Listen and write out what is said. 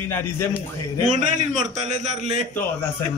Mi nariz de mujer. Una el inmortal es Darle. Todas.